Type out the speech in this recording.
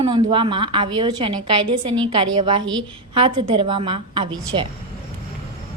નોંધવામાં આવ્યો છે અને કાયદેસરની કાર્યવાહી હાથ ધરવામાં આવી છે.